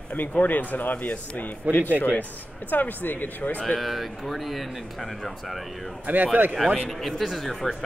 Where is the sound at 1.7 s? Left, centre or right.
Right.